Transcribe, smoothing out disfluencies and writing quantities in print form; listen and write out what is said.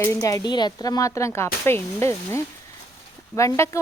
ഇതിന്റെ അടിയിൽ എത്രമാത്രം കപ്പയുണ്ട് എന്ന്. വെണ്ടക്ക.